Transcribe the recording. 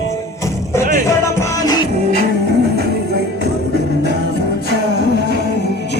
ప్రతి గడప.